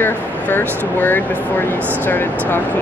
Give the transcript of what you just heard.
Your first word before you started talking.